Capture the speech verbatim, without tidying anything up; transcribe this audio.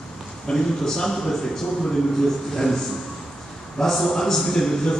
Eine interessante Reflexion über den Begriff Grenzen. Was so alles mit dem Begriff